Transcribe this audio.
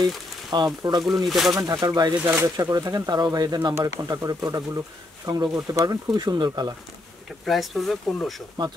প্রোডাক্টগুলো নিতে পারবেন। ঢাকার বাইরে যারা ব্যবসা করে থাকেন তারাও ভাইদের নাম্বারে কন্ট্যাক্ট করে প্রোডাক্টগুলো সংগ্রহ করতে পারবেন। খুবই সুন্দর কালার। এটা প্রাইস পড়বে 1500। মাত্র।